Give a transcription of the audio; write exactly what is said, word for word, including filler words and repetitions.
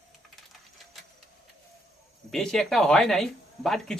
বেশি একটা হয় নাই, বাট কিছু।